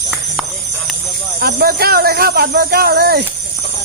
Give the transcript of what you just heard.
อัดเบอร์ 9เลยครับ อัดเบอร์ 9เลย